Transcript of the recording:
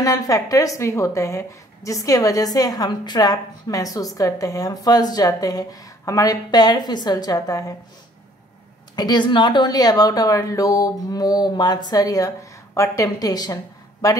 Factors भी होते हैं जिसके वजह से हम ट्रैप महसूस करते हैं, हम फंस जाते हैं, हमारे पैर फिसल जाता है। It is not only about our लोभ, मोह, मात्सर्य और टेम्पटेशन, बट